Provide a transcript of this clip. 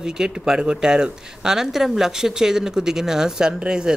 Wicket పడగొట్టారు. అనంతరం లక్ష్య ఛేదనకు దిగిన సన్ రైజర్స్.